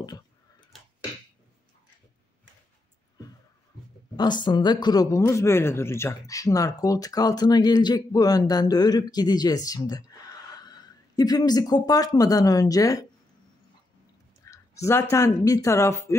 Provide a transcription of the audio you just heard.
Aslında kropumuz böyle duracak. Şunlar koltuk altına gelecek. Bu önden de örüp gideceğiz şimdi. İpimizi kopartmadan önce zaten bir taraf